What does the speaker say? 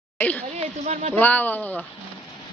আরে তোমার মাথা। বাহ বাহ বাহ।